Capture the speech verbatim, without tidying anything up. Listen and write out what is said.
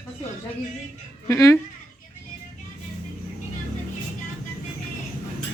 હમ.